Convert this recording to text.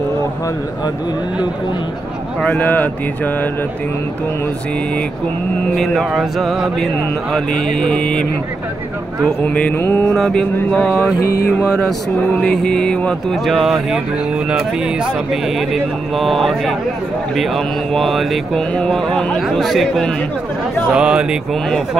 هل أدلكم على تجارة تنجيكم من عذاب أليم تؤمنون بالله ورسوله وتجاهدون في سبيل الله بأموالكم وأنفسكم ذلكم.